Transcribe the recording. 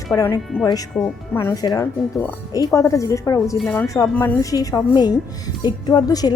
করে অনেক বয়স্ক মানুষেরা, কিন্তু এই কথাটা জিজ্ঞেস করা উচিত না, কারণ সব মানুষই, সব মেয়েই একটু আধটু।